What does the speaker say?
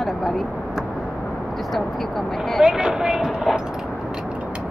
It, buddy. Just don't puke on my head.